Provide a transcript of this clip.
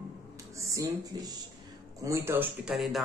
Simples, com muita hospitalidade.